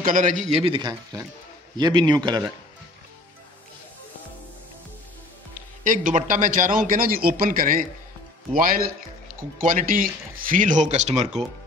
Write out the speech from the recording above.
Colour है जी, ये भी दिखाएं, ये भी न्यू कलर है। एक दुपट्टा मैं चाह रहा हूँ कि ना जी ओपन करें, while quality feel हो कस्टमर को।